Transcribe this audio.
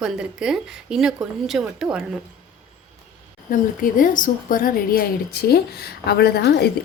வந்திருக்கு. இன்னும் கொஞ்சம் மட்டும் வரணும். நம்மளுக்கு இது சூப்பராக ரெடி ஆகிடுச்சு. அவ்வளோதான் இது.